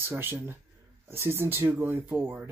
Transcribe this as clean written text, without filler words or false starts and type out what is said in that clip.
Discussion, Season 2 going forward.